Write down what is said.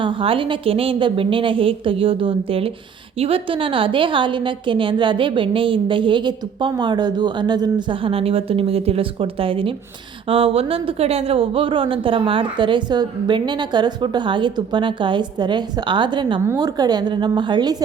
ಹಾಲಿನ ಕೆನೆಯಿಂದ ಬೆಣ್ಣೆನ ಹೇಗೆ ತೆಗೆಯೋದು ಅಂತೇಳಿ. ಇವತ್ತು ನಾನು ಅದೇ ಹಾಲಿನ ಕೆನೆ ಅಂದರೆ ಅದೇ ಬೆಣ್ಣೆಯಿಂದ ಹೇಗೆ ತುಪ್ಪ ಮಾಡೋದು ಅನ್ನೋದನ್ನು ಸಹ ನಾನಿವತ್ತು ನಿಮಗೆ ತಿಳಿಸ್ಕೊಡ್ತಾ ಇದ್ದೀನಿ. ಒಂದೊಂದು ಕಡೆ ಅಂದರೆ ಒಬ್ಬೊಬ್ಬರು ಒಂದೊಂದು ಥರ ಮಾಡ್ತಾರೆ. ಸೊ ಬೆಣ್ಣೆನ ಕರಗಿಸ್ಬಿಟ್ಟು ಹಾಗೆ ತುಪ್ಪನ ಕಾಯಿಸ್ತಾರೆ. ಸೊ ಆದರೆ ನಮ್ಮೂರ ಕಡೆ ಅಂದರೆ ನಮ್ಮ ಹಳ್ಳಿ.